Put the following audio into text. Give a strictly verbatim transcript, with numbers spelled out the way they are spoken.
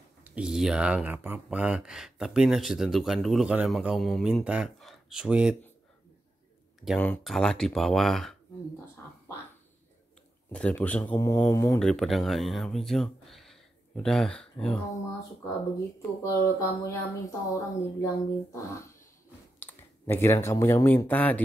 Iya, nggak apa-apa. Tapi ini harus ditentukan dulu kalau emang kamu mau minta sweet yang kalah di bawah. Minta siapa? Dari perusahaan kamu ngomong daripada nggak apa Jo. Udah, ayo. Orang mah suka begitu, kalau kamu yang minta orang dibilang minta. Nah, kirain kamu yang minta di.